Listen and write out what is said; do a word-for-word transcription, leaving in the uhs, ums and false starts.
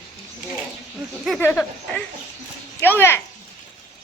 કેવું હે?